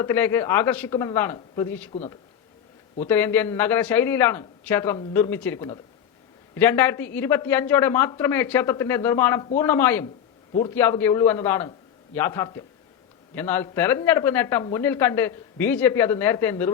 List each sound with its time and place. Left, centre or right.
0.0 s speech: centre
1.9 s a man's voice: centre
3.0 s speech: centre